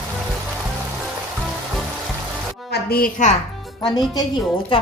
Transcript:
สวัสดีค่ะ วันนี้เจ๊หยิวจะ